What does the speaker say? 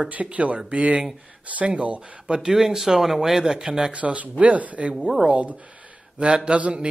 Particular, being single, but doing so in a way that connects us with a world that doesn't